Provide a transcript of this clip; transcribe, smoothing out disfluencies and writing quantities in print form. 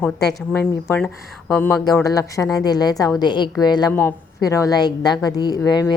होत, त्याच्यामुळे मी पण मग एवढं लक्ष नाही दिलं आहे. जाऊ दे, एक वेळेला मॉप फिरवला एकदा कधी वेळ.